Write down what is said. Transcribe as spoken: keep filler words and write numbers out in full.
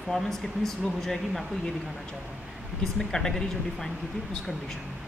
Performance कितनी slow हो जाएगी मैं आपको ये दिखाना चाहता हूँ, क्योंकि इसमें कैटेगरी जो डिफाइन की थी उस कंडीशन में।